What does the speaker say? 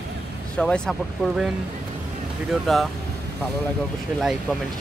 সবাই সাপোর্ট করবেন, ভিডিওটা ভালো লাগে অবশ্যই লাইক কমেন্ট।